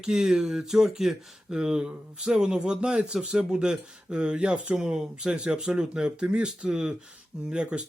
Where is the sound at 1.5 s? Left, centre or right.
Centre.